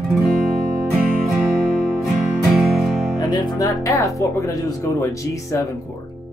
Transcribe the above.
And then from that F, what we're going to do is go to a G7 chord.